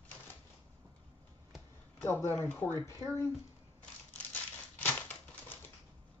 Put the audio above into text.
Double down on Corey Perry.